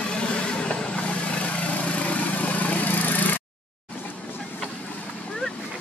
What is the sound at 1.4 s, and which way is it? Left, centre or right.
Vehicle, left.